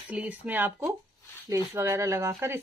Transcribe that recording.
Sleeves में आपको less वगैरह लगाकर।